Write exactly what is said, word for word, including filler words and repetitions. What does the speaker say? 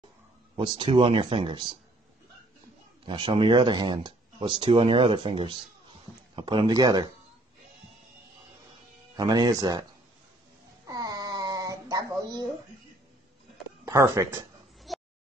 What's two on your fingers? Now show me your other hand. What's two on your other fingers? I'll put them together. How many is that? Uh, W. Perfect.